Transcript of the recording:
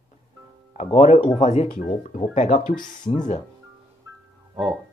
Agora eu vou fazer aqui, eu vou pegar aqui o cinza, ó.